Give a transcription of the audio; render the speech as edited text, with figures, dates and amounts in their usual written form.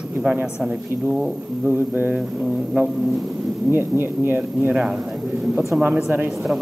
Poszukiwania sanepidu byłyby no, nierealne. To, co mamy zarejestrowane,